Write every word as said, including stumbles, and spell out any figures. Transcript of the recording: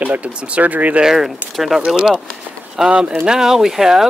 Conducted some surgery there and it turned out really well. Um, and now we have